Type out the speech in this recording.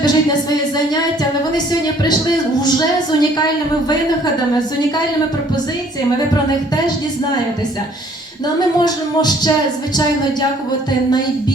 Біжить на своє заняття, але вони сьогодні прийшли вже з унікальними винаходами, з унікальними пропозиціями. Ви про них теж дізнаєтеся. Ну а ми можемо ще, звичайно, дякувати найбільше.